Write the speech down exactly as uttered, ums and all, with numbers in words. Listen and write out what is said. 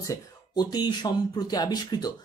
অতি সম্প্রতি আবিষ্কৃত।